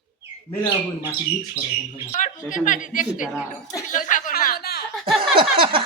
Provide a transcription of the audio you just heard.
মেলা রকমের মাটি মিক্স করে এখানকার মাটি। আমার বুকের পানি দেখতে দিল, খাবো না।